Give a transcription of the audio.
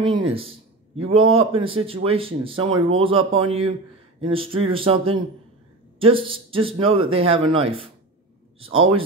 Mean this. You roll up in a situation, somebody rolls up on you in the street or something, just know that they have a knife. Just always.